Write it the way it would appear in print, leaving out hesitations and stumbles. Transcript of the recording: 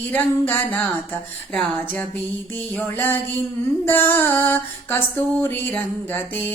Ranganatha ರಾಜಬೀದಿಯೊಳಗಿಂದ Kasturi ರಂಗತೆ.